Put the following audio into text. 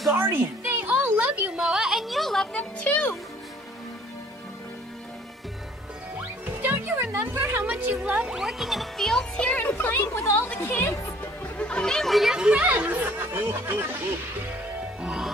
Guardian! They all love you, Moa, and you love them too. Don't you remember how much you loved working in the fields here and playing with all the kids? They were your friends.